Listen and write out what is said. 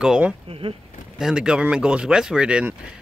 Go, then the government goes westward, and